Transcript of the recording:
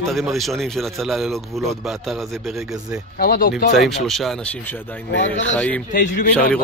האתרים הראשונים של הצלה ללא גבולות. באתר הזה ברגע זה נמצאים שלושה אנשים שעדיין חיים. אפשר לראות.